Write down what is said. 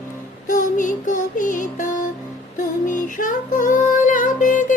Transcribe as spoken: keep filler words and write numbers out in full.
তুমি কবিতা, তুমি সকল আবেগ।